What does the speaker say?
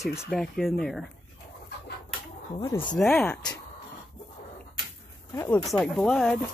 Who's back in there? What is that? That looks like blood.